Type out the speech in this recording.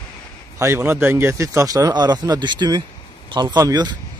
Hayvana dengesiz taşların arasına düştü mü kalkamıyor.